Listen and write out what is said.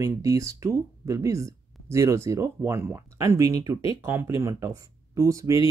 These two will be 0 0 1 1, and we need to take complement of 2's